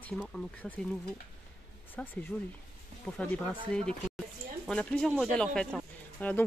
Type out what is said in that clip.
Donc ça c'est nouveau. Ça c'est joli. Pour faire des bracelets, des colliers. On a plusieurs modèles en fait. Voilà, donc.